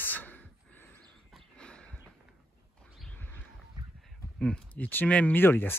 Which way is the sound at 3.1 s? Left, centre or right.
Left.